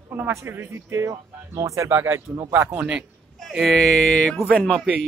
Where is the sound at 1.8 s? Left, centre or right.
Right.